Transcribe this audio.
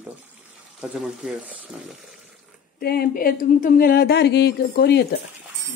ताजें म्हण कितें? तें तुमगेल्या दारगे कोर येता.